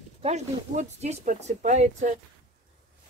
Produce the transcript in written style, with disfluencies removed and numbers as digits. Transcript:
Каждый год здесь подсыпается.